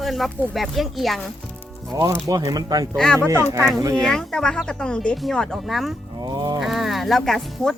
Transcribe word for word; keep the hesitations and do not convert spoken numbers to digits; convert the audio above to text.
อิ้นว่าปลูกแบบเอียงเอียง อ๋อบ่ให้มันตั้งตรง ๆอ่าบ่ต้องตั้ง อ่าให้มัน แฮงแต่ว่าเฮาก็ต้องเด็ดยอดออกน้ำ อ๋อ อ่าแล้วก็หด